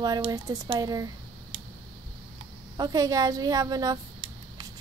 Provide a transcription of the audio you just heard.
Why do we have the spider? Okay, guys, we have enough.